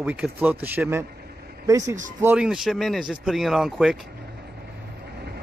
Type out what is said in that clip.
We could float the shipment. Basically, floating the shipment is just putting it on quick.